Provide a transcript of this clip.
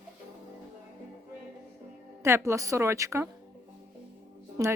Тепла сорочка.